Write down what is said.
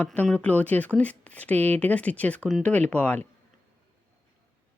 మొత్తం కూడా క్లోజ్ చేసుకుని స్ట్రేట్గా స్టిచ్ చేసుకుంటూ వెళ్ళిపోవాలి.